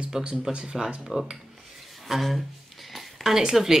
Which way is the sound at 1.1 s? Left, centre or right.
Centre.